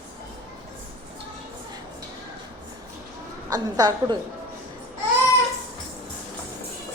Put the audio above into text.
அந்த கொடு.